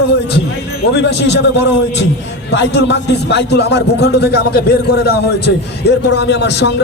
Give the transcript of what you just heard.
হয়েছি, অভিবাসী হিসাবে বড় হয়েছি। বাইতুল মাকদিস, বাইতুল আমার ভূখণ্ড থেকে আমাকে বের করে দেওয়া হয়েছে। এরপরও আমি আমার সংগ্রাম।